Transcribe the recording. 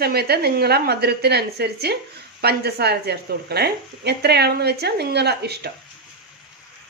സമയത്ത് നിങ്ങളെ മധുരത്തിനനുസരിച്ച് പഞ്ചസാര ചേർത്ത് കൊടുക്കണേ. എത്രയാണെന്ന് വെച്ചാൽ നിങ്ങളെ ഇഷ്ടം.